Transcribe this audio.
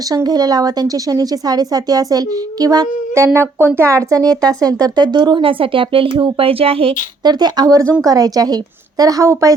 दर्शन घ्यायला लावा. त्यांची शनीची साडेसाती असेल किंवा त्यांना कोणत्या अडचण येत असेल तर ते दूर होण्यासाठी आपल्याला हे उपाय जे आहे तर ते आवर्जून करायचे आहे. तर हा उपाय.